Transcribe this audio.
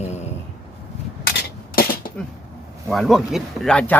ว่าหลวงกิจราชา